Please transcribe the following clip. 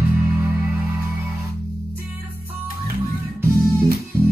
(no speech)